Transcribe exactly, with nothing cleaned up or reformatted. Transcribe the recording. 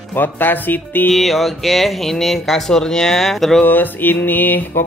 Kota City, oke, ini kasurnya. Terus ini.